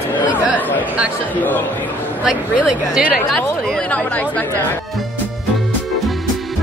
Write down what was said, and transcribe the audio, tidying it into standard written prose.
Really good, actually. Like, really good. Dude, I told you. That's totally not what I expected.